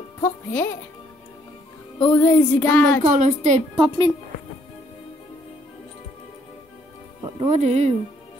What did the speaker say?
Pop it. Oh, there's a guard. I'm gonna stay popping. What do I do?